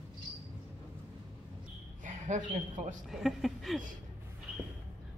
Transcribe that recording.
Even posten.